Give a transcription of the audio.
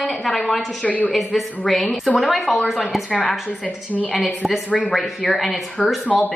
That I wanted to show you is this ring. So one of my followers on Instagram actually sent it to me, and it's this ring right here, and it's her small